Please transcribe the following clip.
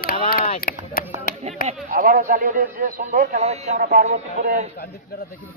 আবারও চালিয়ে দিয়েছে, সুন্দর খেলা হচ্ছে আমরা পার্বতীপুরের।